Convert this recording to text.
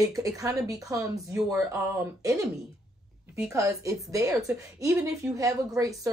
It kind of becomes your enemy, because it's there to, even if you have a great